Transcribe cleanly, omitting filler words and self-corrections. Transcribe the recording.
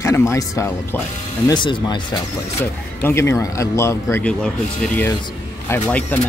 Kind of my style of play, and this is my style of play. So don't get me wrong, I love Greg Uloho's videos. I like them.